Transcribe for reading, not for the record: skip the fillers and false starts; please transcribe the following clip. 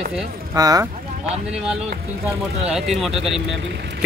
हाँ। आमदनी मान लो 3-4 मोटर है, 3 मोटर करीब में अभी।